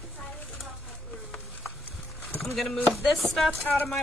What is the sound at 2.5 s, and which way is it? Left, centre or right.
Speech, centre.